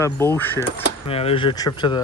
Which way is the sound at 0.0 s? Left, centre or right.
Centre.